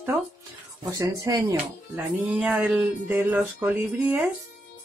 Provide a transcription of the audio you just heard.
Os enseño la niña de los colibríes.